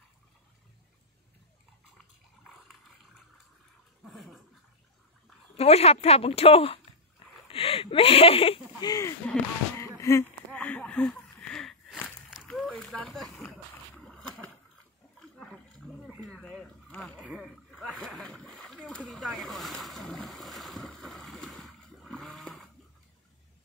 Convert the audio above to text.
โอ้ย ทับ ทับบักโช แม่